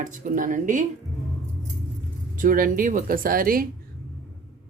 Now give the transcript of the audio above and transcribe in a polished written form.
మార్చుకున్నానండి. చూడండి ఒకసారి.